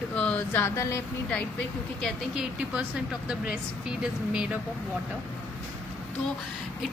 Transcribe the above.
ज़्यादा लें अपनी डाइट पे, क्योंकि कहते हैं कि 80% of the breast feed is made up of water. तो।